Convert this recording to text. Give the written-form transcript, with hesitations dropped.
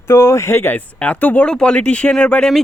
তো hey guys, এত বড় পলিটিশিয়ানের বাড়ি আমি।